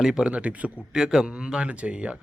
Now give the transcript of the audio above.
ഈ പറയുന്ന ടിപ്സ് കുട്ടികൾക്ക് എന്തായാലും ചെയ്യുക.